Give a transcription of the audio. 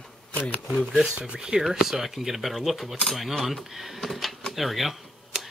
Let me move this over here so I can get a better look at what's going on. There we go.